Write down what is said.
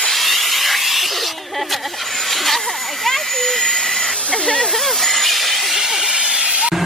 I got you.